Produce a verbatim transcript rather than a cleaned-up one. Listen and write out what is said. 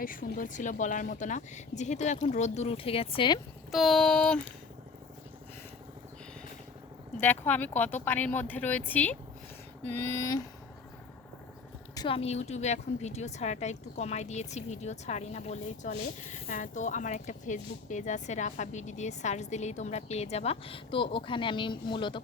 সুন্দর ছিল বলার মতো না। যেহেতু এখন রোদ্দুর উঠে গেছে, তো দেখো আমি কত পানির মধ্যে রয়েছি। আমি ইউটিউবে এখন ভিডিও ছাড়াটা একটু কমাই দিয়েছি, ভিডিও ছাড়ি না বলেই চলে। তো আমার একটা ফেসবুক পেজ আছে, রাফা বিডি দিয়ে সার্চ দিলেই তোমরা পেয়ে যাবা। তো ওখানে আমি মূলত।